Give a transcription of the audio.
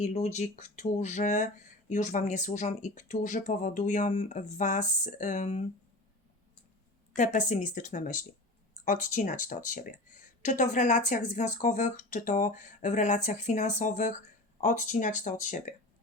I ludzi, którzy już Wam nie służą i którzy powodują w Was te pesymistyczne myśli. Odcinać to od siebie. Czy to w relacjach związkowych, czy to w relacjach finansowych, odcinać to od siebie.